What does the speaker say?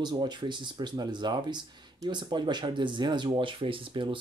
Watch faces personalizáveis e você pode baixar dezenas de watch faces pelo